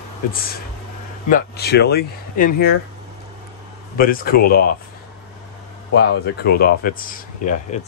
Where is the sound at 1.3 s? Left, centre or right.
Left.